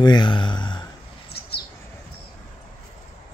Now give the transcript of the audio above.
뭐야.